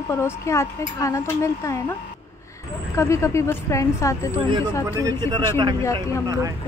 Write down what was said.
पड़ोस के हाथ में खाना तो मिलता है ना। कभी कभी बस फ्रेंड्स आते तो उनके साथ थोड़ी सी खुशी मिल जाती है हम लोग को।